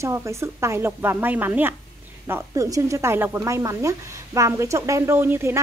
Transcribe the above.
Cho cái sự tài lộc và may mắn đấy ạ. Đó, tượng trưng cho tài lộc và may mắn nhé. Và một cái chậu dendro như thế này.